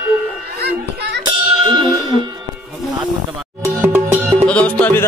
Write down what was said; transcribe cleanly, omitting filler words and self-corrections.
तो दोस्तों अभी।